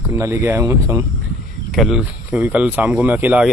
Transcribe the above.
कुन्ना लेके आया हूँ संग कल, क्योंकि कल शाम को मैं अकेला आ गया।